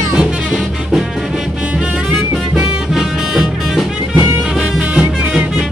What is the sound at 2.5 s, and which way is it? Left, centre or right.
Music, centre.